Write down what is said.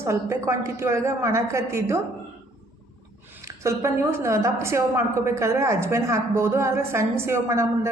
ಸ್ವಲ್ಪ ಕ್ವಾಂಟಿಟಿ ಒಳಗೆ ಮಾಡಾಕತ್ತಿದ್ದು. ಸ್ವಲ್ಪ ನೀವು ದಪ್ಪ ಸೇವ್ ಮಾಡ್ಕೋಬೇಕಾದ್ರೆ ಅಜ್ವೈನ್ ಹಾಕ್ಬೋದು, ಆದರೆ ಸಣ್ಣ ಸೇವ್ ಮಾಡೋ ಮುಂದೆ.